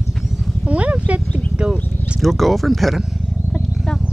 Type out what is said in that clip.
I want to pet the goat. You'll go over and pet him. But the